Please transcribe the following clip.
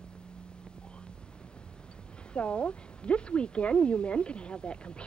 So, this weekend, you men can have that complete.